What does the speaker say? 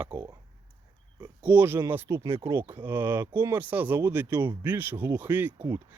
Кожен наступний крок Комерса заводить його в більш глухий кут.